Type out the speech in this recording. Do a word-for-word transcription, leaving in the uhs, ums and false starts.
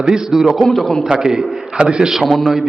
হাদিস দুই রকম যখন থাকে, হাদিসের সমন্বয়।